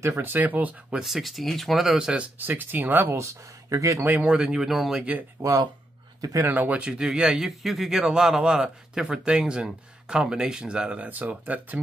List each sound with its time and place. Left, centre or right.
0.2 s speech: right
1.0 s speech: centre
2.3 s speech: right
3.2 s speech: right
4.0 s speech: right
4.3 s speech: centre
5.4 s speech: right
6.4 s speech: right